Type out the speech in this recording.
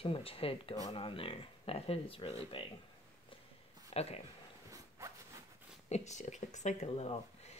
Too much hood going on there. That hood is really big. Okay. She looks like a little.